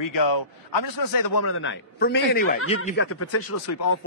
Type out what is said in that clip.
We go. I'm just going to say the woman of the night. For me, anyway. You've got the potential to sweep all four.